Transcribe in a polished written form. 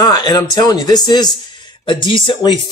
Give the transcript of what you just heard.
And I'm telling you, this is a decently